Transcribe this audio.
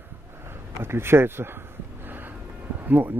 Отличается, ну,